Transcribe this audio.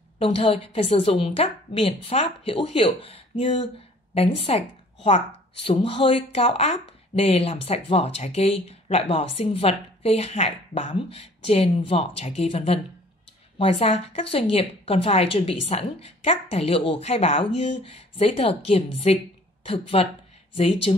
Đồng thời phải sử dụng các biện pháp hữu hiệu như đánh sạch hoặc súng hơi cao áp để làm sạch vỏ trái cây, loại bỏ sinh vật gây hại bám trên vỏ trái cây, vân vân. Ngoài ra, các doanh nghiệp còn phải chuẩn bị sẵn các tài liệu khai báo như giấy tờ kiểm dịch thực vật, giấy chứng.